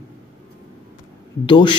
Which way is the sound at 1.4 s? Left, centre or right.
Left.